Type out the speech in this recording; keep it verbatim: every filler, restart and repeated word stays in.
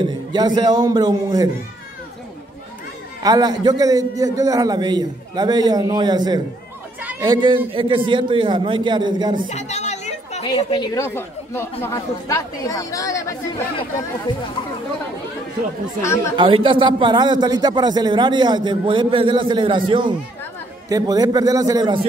Ya sea hombre o mujer. A la, yo que yo, yo dejo a la bella. La bella no voy a hacer. Es que, es que es cierto, hija, no hay que arriesgarse. Bella, peligroso. No, nos asustaste, hija. Ahorita estás parada, estás lista para celebrar, hija. Te podés perder la celebración. Te podés perder la celebración.